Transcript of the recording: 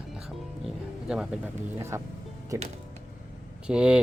นะครับนี่นะก็จะมาเป็นแบบนี้นะครับ เก็บ โอเค